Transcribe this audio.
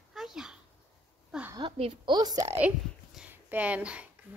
Hiya. But we've also been